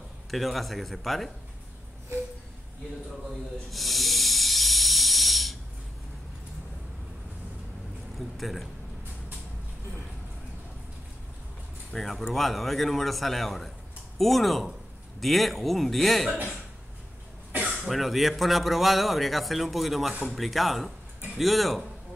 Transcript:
¿Qué tengo que hacer? ¿Que se pare? ¿Y el otro código de su Entera. Venga, aprobado. A ver qué número sale ahora. 1, 10, un 10. Bueno, 10 pone aprobado, habría que hacerlo un poquito más complicado, ¿no? Digo yo.